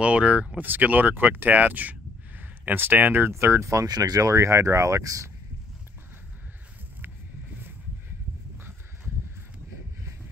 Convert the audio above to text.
Loader with skid loader Quickttach and standard third function auxiliary hydraulics.